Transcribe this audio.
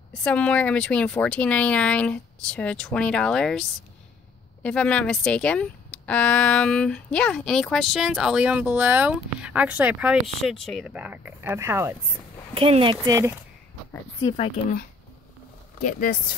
Somewhere in between $14.99 to $20, if I'm not mistaken. Yeah, any questions, I'll leave them below. Actually, I probably should show you the back of how it's connected. Let's see if I can get this.